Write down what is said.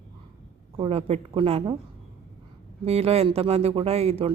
కూడా పెట్టుకున్నాను. మీలో ఎంతమంది కూడా ఈ